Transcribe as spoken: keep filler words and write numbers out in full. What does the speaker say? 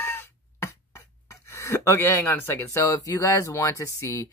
Okay, hang on a second. So if you guys want to see